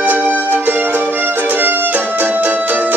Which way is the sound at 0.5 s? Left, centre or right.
Right.